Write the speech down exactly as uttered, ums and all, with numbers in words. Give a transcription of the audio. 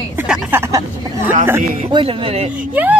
Coffee. Wait a minute. Yes!